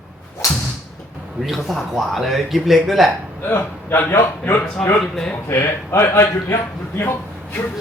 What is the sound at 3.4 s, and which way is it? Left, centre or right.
Speech, left.